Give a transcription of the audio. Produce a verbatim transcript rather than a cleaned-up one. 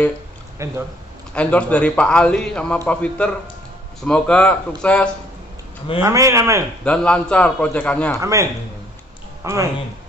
Endorse. Endorse dari Pak Ali sama Pak Peter. Semoga sukses. Amin. Amin, amin. Dan lancar proyekannya. Amin. Amin.